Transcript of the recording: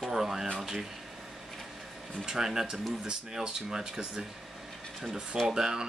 Coralline algae. I'm trying not to move the snails too much because they tend to fall down.